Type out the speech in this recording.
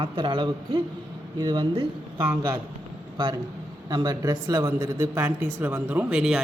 மாற்றுற அளவுக்கு இது வந்து தாங்காது. பாருங்கள், நம்ம ட்ரெஸ்ஸில் வந்துடுது, பேண்டீஸில் வந்துடும், வெளியே.